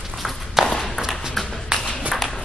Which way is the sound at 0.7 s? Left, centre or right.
Centre.